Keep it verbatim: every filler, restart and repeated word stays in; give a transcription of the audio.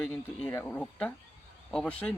কিন্তু এই রোগটা অবশ্যই।